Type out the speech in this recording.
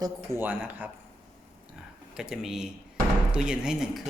เตอร์ครัวนะครับ ก็จะมีตู้เย็นให้หนึ่งเค